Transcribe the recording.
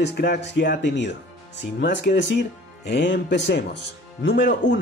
Cracks que ha tenido. Sin más que decir, empecemos. Número 1.